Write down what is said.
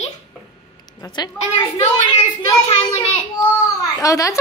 That's it. And there's no winners, no time limit. Oh, that's